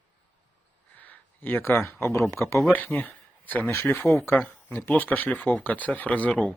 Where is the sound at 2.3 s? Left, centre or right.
Left.